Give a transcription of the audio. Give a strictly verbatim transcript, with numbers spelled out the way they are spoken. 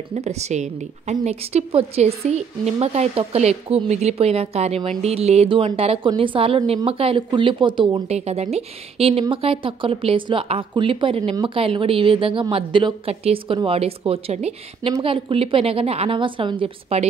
Button press చేయండి. And next tip వచ్చేసి నిమ్మకాయ తొక్కలు ఎక్కువ మిగిలిపోయినా కానివ్వండి, లేదు అంటారా కొన్నిసార్లు నిమ్మకాయలు కుళ్ళిపోతూ ఉంటాయి కదండి. ఈ నిమ్మకాయ తొక్కల ప్లేస్లో ఆ కుళ్ళిపోయిన నిమ్మకాయలను కూడా ఈ విధంగా మధ్యలో కట్ చేసుకొని వాడేసుకోవచ్చండి. నిమ్మకాయలు కుళ్ళిపోయినా కానీ అనవసరం అని చెప్పి పడే.